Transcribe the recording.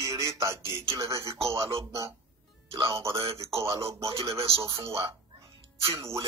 Eré ìtàgé, kí lẹ fẹ́ fi kọ́ wa lọ́gbọ́n? Kí làwọn kan tẹ́ fẹ́ fi kọ́ wa lọ́gbọ́n? Kí lẹ fẹ́ sọ fún wa? Fíìmù wo?